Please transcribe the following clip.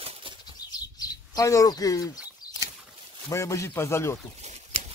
Hai noroc că m-ai amăjit pe zaliotul.